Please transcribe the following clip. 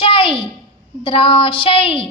திராட்சை.